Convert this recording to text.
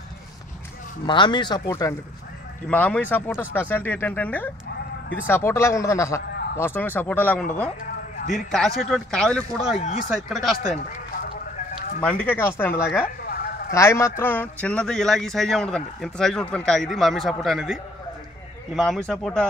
మామీ సపోటా అండి ఇది. ఈ మామీ సపోటా స్పెషాలిటీ ఏంటంటే అండి, ఇది సపోటా లాగా ఉండదండి, అసలు వాస్తవంగా సపోటా లాగా ఉండదు. దీనికి కాసేటువంటి కాయలు కూడా ఇక్కడ కాస్తాయండి, మండికే కాస్తాయండి. అలాగా కాయ మాత్రం చిన్నది, ఇలాగ ఈ సైజే ఉండదండి, ఇంత సైజు ఉంటుందండి కాయ. ఇది మామీ సపోటా అనేది. ఈ మామీ సపోటా.